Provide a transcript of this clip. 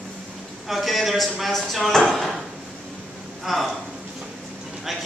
Okay, there's some acetone. Oh. I